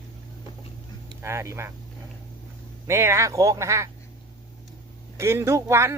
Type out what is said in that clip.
ดีมาก นี่นะฮะโค้กนะฮะ กินทุกวัน